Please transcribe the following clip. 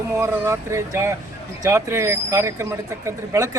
ಸೋಮವಾರ ರಾತ್ರಿ ಜಾತ್ರೆ ಕಾರ್ಯಕ್ರಮ ನಡೀತಕ್ಕಂಥ ಬೆಳಕು.